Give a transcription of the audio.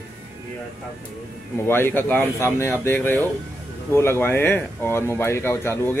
Mobile का काम सामने आप देख रहे हो, वो लगवाए हैं और मोबाइल का वो चालू हो गया।